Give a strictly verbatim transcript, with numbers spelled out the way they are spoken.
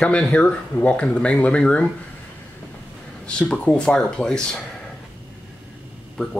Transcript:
Come in here, we walk into the main living room. Super cool fireplace. Brickwork.